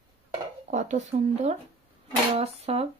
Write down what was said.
কত সুন্দর রস সব।